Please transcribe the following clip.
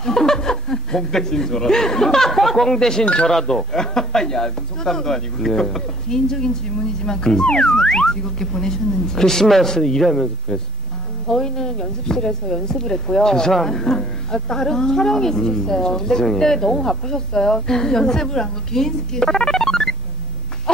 꽁 대신 저라도. 꽁 대신 저라도. 야, 속담도 아니고. 네. 개인적인 질문이지만 크리스마스는 어떻게 즐겁게 보내셨는지. 크리스마스 일하면서 보냈어요. 저희는 연습실에서 연습을 했고요. 죄송합니다. 아, 다른 촬영이 있으셨어요. 근데 죄송해요. 그때 너무 바쁘셨어요. 연습을 안 하고 개인 스케줄을.